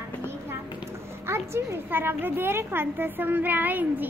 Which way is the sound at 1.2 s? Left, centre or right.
Right.